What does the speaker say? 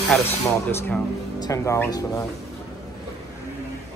Had a small discount, $10 for that.